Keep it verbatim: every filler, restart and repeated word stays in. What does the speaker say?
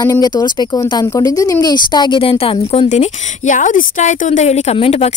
ನಿಮಗೆ ತೋರಿಸ್ಬೇಕು ಅಂತ ಅಂದ್ಕೊಂಡಿದ್ದು. ನಿಮಗೆ ಇಷ್ಟ ಆಗಿದೆ ಅಂತ ಅಂದ್ಕೊತೀನಿ. ಯಾವ್ದು ಇಷ್ಟ ಆಯಿತು ಅಂತ ಹೇಳಿ ಕಮೆಂಟ್ ಬಾಕ್ಸ್.